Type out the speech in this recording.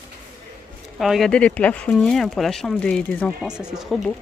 Alors regardez les plafonniers pour la chambre des enfants, ça c'est trop beau.